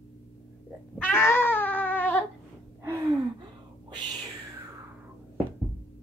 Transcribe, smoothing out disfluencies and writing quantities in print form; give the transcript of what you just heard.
Ah!